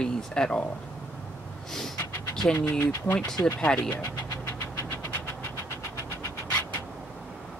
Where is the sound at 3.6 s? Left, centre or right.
Centre.